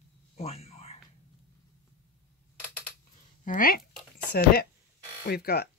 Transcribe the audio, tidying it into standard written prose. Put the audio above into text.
One more. All right, so there we've got